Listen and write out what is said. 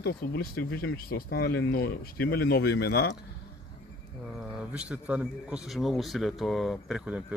Футболистите виждаме, че са останали, но ще има ли нови имена? Вижте, това ни костваше много усилия, този преходен период.